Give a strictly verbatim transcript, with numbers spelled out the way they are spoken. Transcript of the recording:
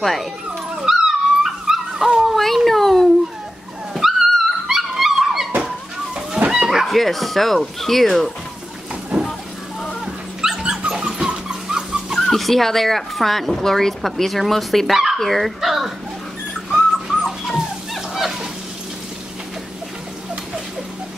Play. Oh, I know. They're just so cute. You see how they're up front and Glory's puppies are mostly back here.